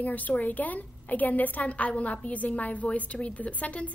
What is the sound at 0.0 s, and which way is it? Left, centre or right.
A woman's voice, left.